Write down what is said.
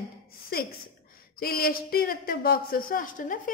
6. So ಇಲ್ಲಿ ಎಷ್ಟಿರುತ್ತೆ boxes ಅಷ್ಟನ್ನು ಫಿಲ್.